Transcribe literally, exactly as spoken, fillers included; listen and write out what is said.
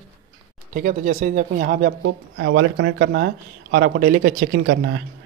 ठीक है। तो जैसे देखो यहाँ पे आपको वॉलेट कनेक्ट करना है और आपको डेली का चेक इन करना है।